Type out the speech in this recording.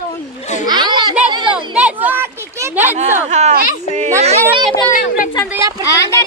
Nelson, Nelson, Nelson. Ajá, sí. No quiero que me estén pensando ya porque.